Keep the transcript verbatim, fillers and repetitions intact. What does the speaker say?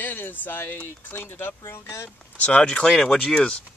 It is I cleaned it up real good. So how'd you clean it? What'd you use?